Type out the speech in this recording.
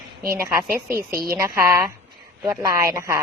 นี่นะคะเซตสีสีนะคะ ลวดลายนะคะ